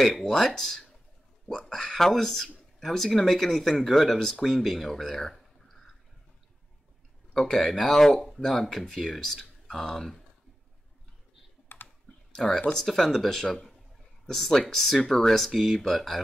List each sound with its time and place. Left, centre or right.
0.0 s speech: centre
0.6 s speech: centre
7.3 s speech: centre
11.7 s computer keyboard: left
12.4 s speech: centre